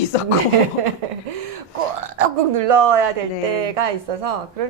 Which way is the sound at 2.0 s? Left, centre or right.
Right.